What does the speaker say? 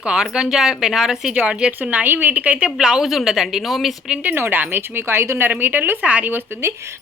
Organza Banarasi georgettes ఉన్నాయి. వీటికైతే blouse ఉండదండి. No misprint, no damage. మీకు 5.5 మీటర్లు శారీ వస్తుంది.